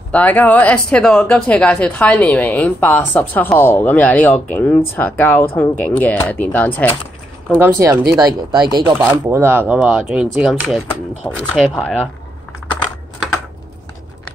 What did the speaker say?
大家好，ST 到今次介紹 Tiny 榮87號，咁又係呢個警察交通警嘅電單車。咁今次又唔知第幾個版本啦，咁啊，總言之，今次係唔同車牌啦。